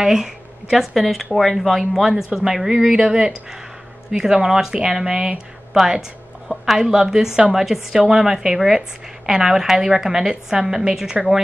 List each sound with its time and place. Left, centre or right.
0.0 s speech: centre
0.9 s speech: centre
2.0 s a woman's voice: centre
2.9 s a woman's voice: centre
5.7 s a woman's voice: centre